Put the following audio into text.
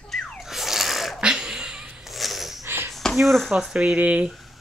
Beautiful, sweetie.